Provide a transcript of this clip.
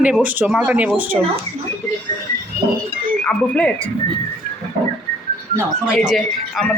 নিয়ে বসছো, মালটা নিয়ে বসছো। আব্বু প্লেট। এই যে আমাদের।